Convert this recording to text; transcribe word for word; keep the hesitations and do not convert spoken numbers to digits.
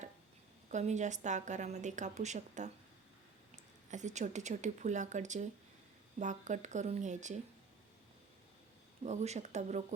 कमी जास्त आकारामध्ये कापू शकता. असे छोटे छोटे फुलाकडचे भाग कट करून घ्यायचे. बघू शकता ब्रोकोली.